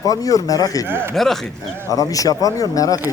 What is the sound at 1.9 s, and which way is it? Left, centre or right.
Speech, left.